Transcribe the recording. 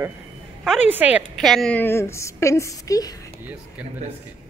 How do you say it? Kempinski? Yes, Kempinski.